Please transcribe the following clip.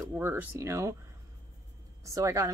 Worse, you know? So I got